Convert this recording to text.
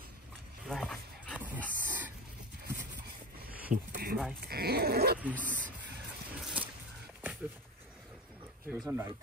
Right. Yes. Right. Yes. 여기선 right.